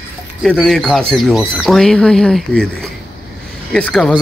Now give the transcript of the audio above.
ये तो एक हाथ से भी हो सकता है। ओए होए होए। ये देखिए इसका वजन।